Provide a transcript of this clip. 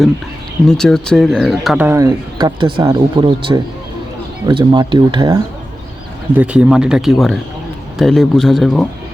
নিচে হচ্ছে কাটতেছে, আর উপরে হচ্ছে ওই যে মাটি উঠায়া দেখি মাটিটা কি করে, তাইলে বোঝা যাব।